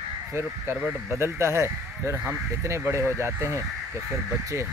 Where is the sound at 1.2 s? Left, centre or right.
Right.